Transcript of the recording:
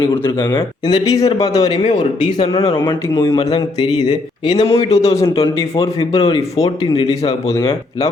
கொடுத்துருக்காங்க. இந்த டீசர் பார்த்த வரையுமே ஒரு டீசெண்டான ரொமான்டிக் மூவி மாதிரி தான் தெரியுது. இந்த movie 2024 February 14 release ஆக போகுதுங்க. லவ்.